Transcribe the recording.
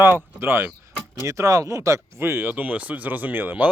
Драйв, нейтрал. Ну так, ви, я думаю, суть зрозуміли.